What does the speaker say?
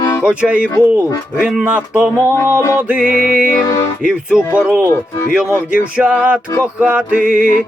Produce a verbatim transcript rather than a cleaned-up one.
Хоча й був він надто молодим, і в цю пору йому в дівчат кохати.